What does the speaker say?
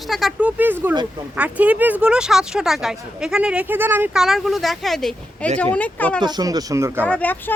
টাকা টু পিসগুলো, আর থ্রি পিসগুলো 700 টাকায়। এখানে রেখে দেন, আমি কালারগুলো দেখায় দেই। এই যে অনেক কালার, কত সুন্দর সুন্দর কালার। ব্যবসা।